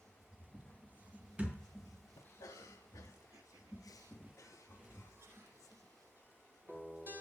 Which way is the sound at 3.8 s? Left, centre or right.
Left.